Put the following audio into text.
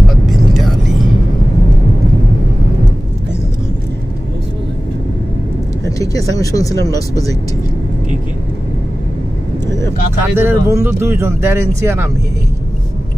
বিনতে আলী। হ্যাঁ ঠিক আছে, আমি শুনছিলাম লস প্রজেক্ট। কি কি? কাদেরের বন্ধু দুইজন, 1.5 ইঞ্চি আর আমি। এই।